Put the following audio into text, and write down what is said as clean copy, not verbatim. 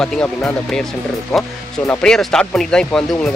பார்த்தீங்க அப்படின்னா அந்த ப்ரேயர் சென்டர் இருக்கும். ஸோ நான் ப்ரேயரை ஸ்டார்ட் பண்ணிட்டு தான் இப்போ வந்து உங்களுக்கு.